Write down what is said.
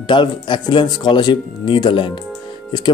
Delft excellence scholarship Netherland. इसके।